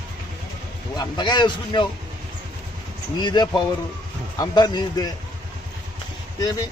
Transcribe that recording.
నువ్వు అంతగా వేసుకున్నావు, నీదే పవరు, అంతా నీదే. ఏమి?